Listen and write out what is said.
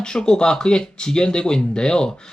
출고가 크게 지연되고 있는데요.